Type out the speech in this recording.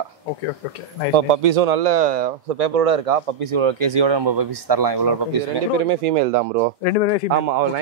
Okay okay okay nice. இப்போ பப்பீஸும் நல்ல பேப்பரோட இருக்கா. பப்பீஸ் கேசியோட நம்ம பப்பீஸ் தரலாம். இவ்வளோ பப்பீஸ் ரெண்டு பேருமே ஃபீமேல் தான் ப்ரோ. ரெண்டு பேருமே ஃபீமேல். ஆமா, அவ.